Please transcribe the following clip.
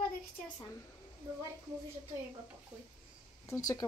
Władek chciał sam, bo Władek mówi, że to jego pokój. To ciekawe.